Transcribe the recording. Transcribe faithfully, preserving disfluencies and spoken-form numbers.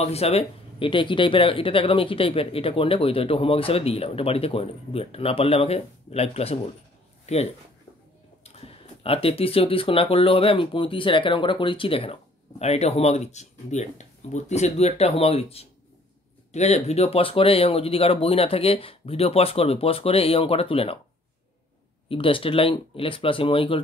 হিসাবে এটা একই টাইপের, এটা তো একদম একই টাইপের, এটা কোনটা করে দিতে, এটা হোমওয়ার্ক হিসাবে দিয়ে দিলাম, এটা বাড়িতে করে নেবে দু একটা, না পারলে আমাকে লাইভ ক্লাসে বলবে, ঠিক আছে। আর তেত্রিশ চৌত্রিশ না করলেও হবে, আমি পঁয়ত্রিশের একের অঙ্কটা করে দিচ্ছি, দেখে নাও। আর এটা হোমওয়ার্ক দিচ্ছি দু একটা, বত্রিশের দু একটা হোমওয়ার্ক দিচ্ছি, ঠিক আছে। ভিডিও পজ করে এই অঙ্ক, যদি কারো বই না থাকে ভিডিও পজ করবে, পজ করে এই অঙ্কটা তুলে নাও। If the straight line L x plus M y equal.